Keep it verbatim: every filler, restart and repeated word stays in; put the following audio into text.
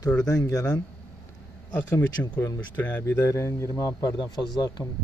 Gelen akım için koyulmuştur. Yani bir dairenin yirmi amperden fazla akım.